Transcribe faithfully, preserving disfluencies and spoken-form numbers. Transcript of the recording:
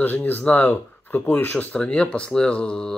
Даже не знаю, в какой еще стране послы.